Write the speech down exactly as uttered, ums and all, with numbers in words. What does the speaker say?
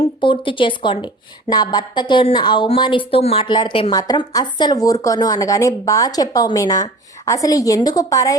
పూర్తి చేసుకోండి. నా భర్తకు అవమానిస్తూ మాట్లాడితే మాత్రం అస్సలు ఊరుకోను అనగానే, బాగా చెప్పావు మీనా, అసలు ఎందుకు పరాయి